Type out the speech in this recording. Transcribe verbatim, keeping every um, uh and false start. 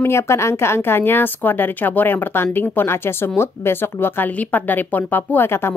Menyiapkan angka-angkanya, skuad dari cabor yang bertanding P O N Aceh Sumut besok dua kali lipat dari P O N Papua, kata.